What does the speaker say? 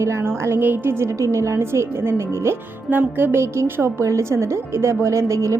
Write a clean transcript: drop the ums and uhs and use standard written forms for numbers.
ടിന്നിലാണോ അല്ലെങ്കിൽ 8 ഇഞ്ചിന്റെ ടിന്നിലാണ് ചെയ്യുന്നുണ്ടെങ്കിൽ നമുക്ക് ബേക്കിംഗ് ഷോപ്പുകളിൽ ചെന്നിട്ട് ഇതേപോലെ എന്തെങ്കിലും